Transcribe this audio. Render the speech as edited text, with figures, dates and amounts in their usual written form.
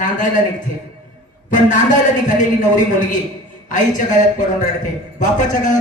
नांदायला निघते, पण नांदायला निघालेली नवरी मुलगी आईच्या गळ्यात पडून रडते, बापाच्या गळ्यात.